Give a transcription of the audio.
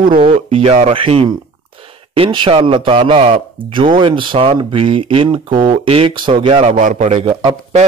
या रहीम। इंशाअल्लाह ताला जो इंसान भी इनको 111 बार पढ़ेगा। अब।